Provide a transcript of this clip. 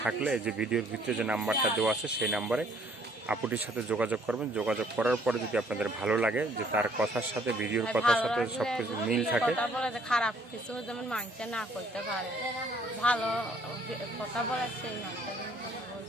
থাকলে যে ভিডিওর ভিতরে যে নাম্বারটা দেওয়া আছে সেই নাম্বারে আপুটির সাথে যোগাযোগ করবেন। যোগাযোগ করার পরে যদি আপনাদের ভালো লাগে যে তার কথার সাথে ভিডিওর কথার সাথে সব কিছু মিল থাকে, কথা বলে যে খারাপ কিছু যেমন মানুষে না করতে পারে, ভালো কথা বলে সেই মানুষের কথা বলতে।